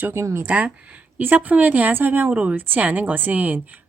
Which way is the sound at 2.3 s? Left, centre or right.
Right.